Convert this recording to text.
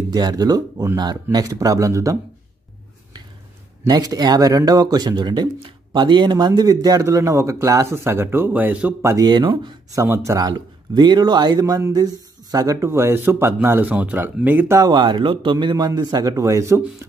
విద్యార్థులు ఉన్నారు. Next problem చూద్దాం. నెక్స్ట్ 52వ క్వశ్చన్ చూడండి. 15 మంది విద్యార్థులున్న ఒక క్లాసు సగటు వయసు 15 సంవత్సరాలు. వీరిలో 5 మంది సగటు వయసు 14 సంవత్సరాలు. మిగతా వారిలో 9 మంది సగటు వయసు